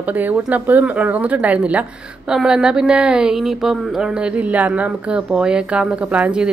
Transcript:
അപ്പോൾ ദേവൂട്ടനപ്പോഴും ഉണർന്നിട്ടുണ്ടായിരുന്നില്ല. അപ്പോൾ നമ്മളെന്നാൽ പിന്നെ ഇനിയിപ്പം ഉണരില്ല, എന്നാൽ നമുക്ക് പോയേക്കാമെന്നൊക്കെ പ്ലാൻ ചെയ്ത്.